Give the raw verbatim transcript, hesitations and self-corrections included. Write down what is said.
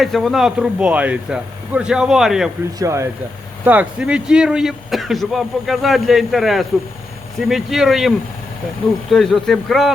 Вона отрубається. Короче, аварія включається. Так, симітіруємо, щоб вам показати для інтересу. Симітіруємо, ну, тобто оцим краном.